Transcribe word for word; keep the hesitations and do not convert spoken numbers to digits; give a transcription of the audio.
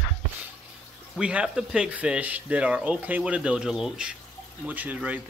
We have to pick fish that are okay with a Adelgid loach, which is right